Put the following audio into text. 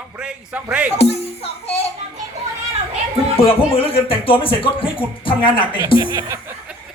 องเพลงอีกสองเพลง เขาบอกว่าอีกสองเพลง เพลงคู่แน่เราเพลง กูเบื่อพวกมึงเหลือเกินแต่งตัวไม่เสร็จก็ให้กูทำงานหนักดิ